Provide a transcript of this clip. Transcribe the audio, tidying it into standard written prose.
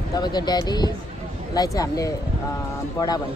तपाईँको ड्याडीलाई चाहिँ हामीले बडा भन्छ।